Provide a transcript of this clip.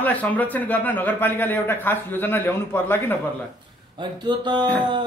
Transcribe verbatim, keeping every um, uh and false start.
संरक्षण गर्न नगरपालिकाले एउटा खास योजना ल्याउनु पर्ला कि नपर्ला? अनि त्यो त।